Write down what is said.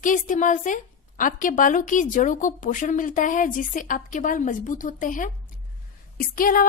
के इस्तेमाल से आपके बालों की जड़ों को पोषण मिलता है, जिससे आपके बाल मजबूत होते हैं। इसके अलावा।